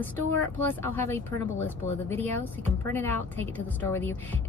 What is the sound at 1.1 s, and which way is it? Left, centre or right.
A woman's voice, centre.